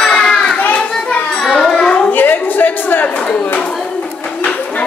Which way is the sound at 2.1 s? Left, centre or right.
Left.